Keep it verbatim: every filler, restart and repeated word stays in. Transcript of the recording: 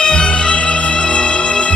(no speech)